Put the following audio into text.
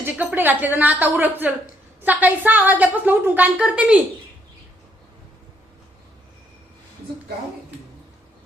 जे कपडे घातले तर ना आता उरक चल. सकाळी 6 वाजल्यापासून उठून काम करते मी. तुझं काम आहे ते.